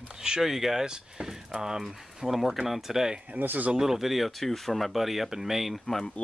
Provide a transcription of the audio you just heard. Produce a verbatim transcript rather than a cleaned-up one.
Show you guys um, what I'm working on today. And this is a little video too for my buddy up in Maine, my